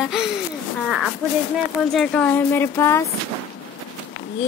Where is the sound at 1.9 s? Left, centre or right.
Centre.